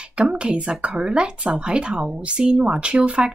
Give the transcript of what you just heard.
咁其實佢咧就喺頭先話 Chill Factory。